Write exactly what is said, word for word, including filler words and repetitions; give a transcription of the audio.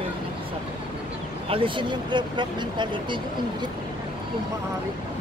Alisin yung crab mentality, yung inggit kung maaari.